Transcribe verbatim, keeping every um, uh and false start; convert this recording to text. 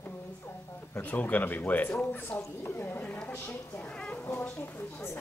It's all going to be wet. It's all soggy. You put another sheet down. Well, I think we should.